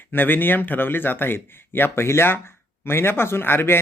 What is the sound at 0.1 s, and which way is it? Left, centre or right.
A man's voice, left.